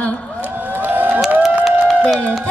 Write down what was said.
네.